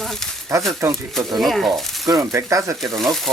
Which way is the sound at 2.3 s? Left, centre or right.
Right.